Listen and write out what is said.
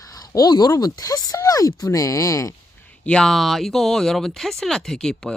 여러분 테슬라 이쁘네. 야, 이거 여러분 테슬라 되게 이뻐요.